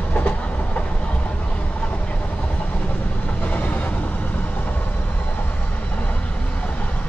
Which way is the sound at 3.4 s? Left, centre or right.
Left.